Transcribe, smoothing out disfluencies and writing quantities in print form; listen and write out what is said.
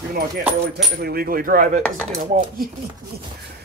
Even though I can't really technically legally drive it, doesn't mean I won't.